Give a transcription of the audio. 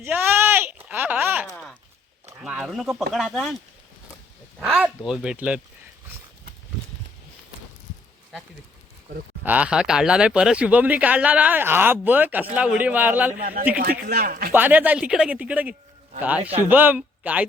जय आहा. मारू नको, पकड हातात. दोन भेटलं. हा हा काढला नाही परत, शुभमनी काढला ना. हा बघ कसला उडी मारला. तिकडे पाण्यात जाईल, तिकडे घे, तिकडे घे. काय शुभम काय?